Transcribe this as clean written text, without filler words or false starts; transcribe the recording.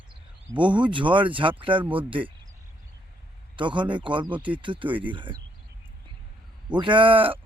বহু ঝড় ঝাপটার মধ্যে তখন ওই কর্মতীর্থ তৈরি হয়। ওটা।